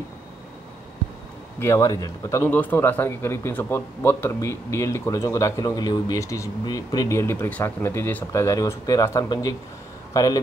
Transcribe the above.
गया हुआ रिजल्ट। बता दूं दोस्तों, राजस्थान के करीब 372 DLD कॉलेजों के दाखिलों के लिए हुई BSTC pre DLD परीक्षा के नतीजे सप्ताह जारी हो सकते हैं। राजस्थान पंजीयक कार्यालय।